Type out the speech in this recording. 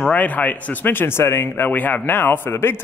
Ride height suspension setting that we have now for the big